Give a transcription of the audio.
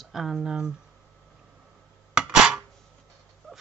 And